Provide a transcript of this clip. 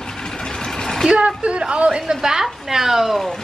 You have food all in the bath now.